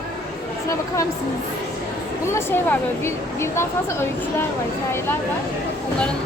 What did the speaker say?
Şuna bakar mısınız? Bunda şey var böyle birden fazla öyküler var, hikayeler var. Onların.